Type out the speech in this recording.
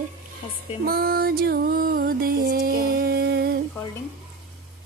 मौजूद है। अकॉर्डिंग।